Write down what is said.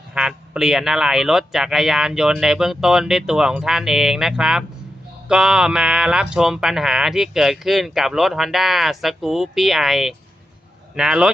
หัดเปลี่ยนอะไหล่รถจักรยานยนต์ในเบื้องต้นด้วยตัวของท่านเองนะครับ ก็มารับชมปัญหาที่เกิดขึ้นกับรถ Honda Scoopy i นะรถ